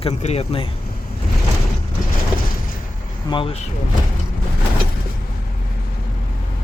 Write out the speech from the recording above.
Конкретный малышом.